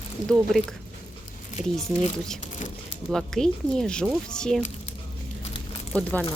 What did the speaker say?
Добрик. Різні йдуть. Блакитні, жовті, по 12.